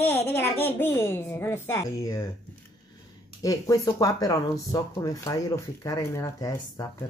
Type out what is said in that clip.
Devi allargare il bus, non lo so. E questo qua però non so come farglielo ficcare nella testa.